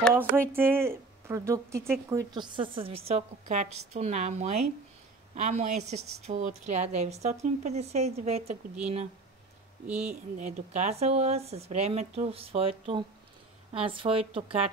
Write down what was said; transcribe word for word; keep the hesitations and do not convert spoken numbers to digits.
Ползвайте продуктите, които са с високо качество на Amway. Amway съществува от хиляда деветстотин петдесет и девета година и е доказала с времето своето, а, своето качество.